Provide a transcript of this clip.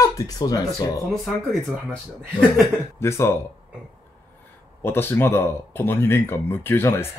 ってきそうじゃないですか。確かにこの3ヶ月の話だね。うん、でさ、私まだこの2年間無給じゃないですか。